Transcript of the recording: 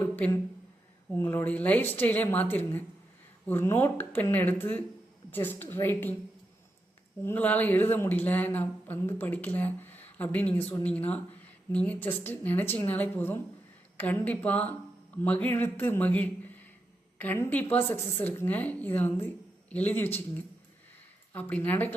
ஒரு பெண் உங்களுடைய லைஃப் ஸ்டைலே மாற்றிருங்க. ஒரு நோட் பென் எடுத்து ஜஸ்ட் ரைட்டிங். உங்களால் எழுத முடியல, நான் வந்து படிக்கலை அப்படின்னு நீங்கள் சொன்னீங்கன்னா, நீங்கள் ஜஸ்ட்டு நினச்சிங்கனாலே போதும், கண்டிப்பாக மகிழ்வித்து மகிழ், கண்டிப்பாக சக்ஸஸ் இருக்குங்க. இதை வந்து எழுதி வச்சுக்கோங்க. அப்படி நடக்கல.